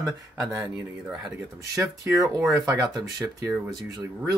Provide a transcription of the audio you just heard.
And then, you know, either I had to get them shipped here, or if I got them shipped here, it was usually really